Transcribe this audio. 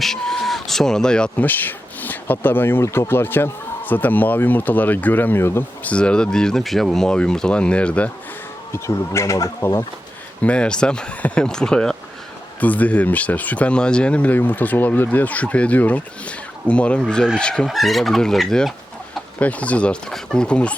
Sonra da yatmış. Hatta ben yumurta toplarken zaten mavi yumurtaları göremiyordum. Sizlere de diyirdim ki ya bu mavi yumurtalar nerede? Bir türlü bulamadık falan. Meğersem buraya dızdı vermişler. Süper Naciye'nin bile yumurtası olabilir diye şüphe ediyorum. Umarım güzel bir çıkım verebilirler diye bekleyeceğiz artık. Kurkumuz.